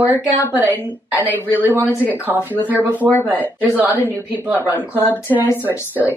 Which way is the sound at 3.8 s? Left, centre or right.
Right.